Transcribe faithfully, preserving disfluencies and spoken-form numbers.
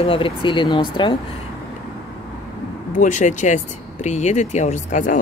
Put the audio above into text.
В рептилии Ностра. Большая часть приедет, я уже сказала.